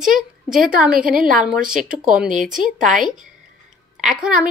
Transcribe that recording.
যেহেতু আমি এখানে লাল মরিচ একটু কম দিয়েছি তাই। এখন আমি